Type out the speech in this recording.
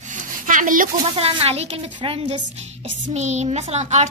هعمل لكم مثلا عليه كلمة friends، اسمي مثلا.